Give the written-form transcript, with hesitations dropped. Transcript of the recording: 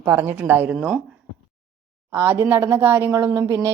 പറഞ്ഞിട്ടുണ്ടായിരുന്നു. ആദ്യം നടന്ന കാര്യങ്ങളൊന്നും പിന്നെ.